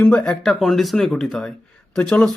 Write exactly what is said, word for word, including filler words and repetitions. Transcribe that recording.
কিংবা একটা কন্ডিশনে গঠিত হয়। তো চলো।